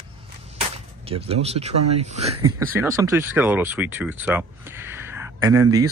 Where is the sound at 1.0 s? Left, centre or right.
Centre.